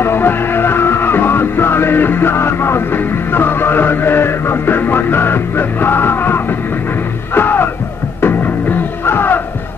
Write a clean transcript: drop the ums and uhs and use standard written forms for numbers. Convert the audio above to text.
Nos avisamos, somos los mismos que cuando empezamos.